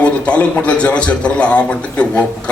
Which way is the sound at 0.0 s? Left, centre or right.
Centre.